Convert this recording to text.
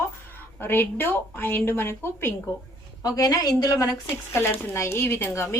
Red and మనకు pink. ఓకేనా? ఇందులో మనకు 6 కలర్స్ ఉన్నాయి ఈ విధంగా.